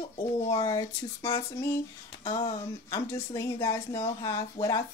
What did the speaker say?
or to sponsor me. I'm just letting you guys know what I